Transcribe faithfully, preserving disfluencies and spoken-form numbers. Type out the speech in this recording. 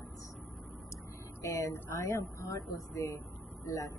And I am part of the Latin.